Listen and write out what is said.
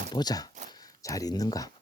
보자. 잘 있는가?